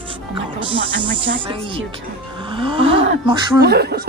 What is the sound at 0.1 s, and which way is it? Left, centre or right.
Speech, centre.